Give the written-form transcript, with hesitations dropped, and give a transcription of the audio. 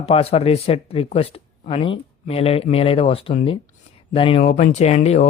Password reset request అని mail అయితే వస్తుంది. దానిని ఓపెన్ చేయండి.